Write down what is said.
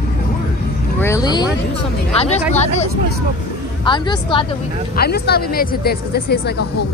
Really? I want to do something. I just want to smoke weed. I'm just glad we made it to this, because this is like a whole.